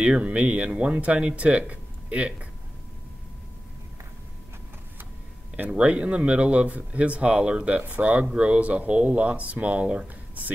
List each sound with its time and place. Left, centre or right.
0.0 s speech: centre
5.6 s speech: centre